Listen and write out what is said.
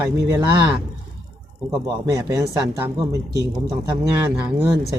อยมีเวลา ผมก็บอกแม่ไปจั่งซั้นตามความเป็นจริง ผมต้องทำงานหาเงินใช้